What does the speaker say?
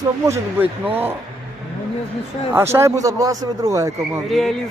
Может быть, но Ну, не означает, что а шайбу забрасывает другая команда.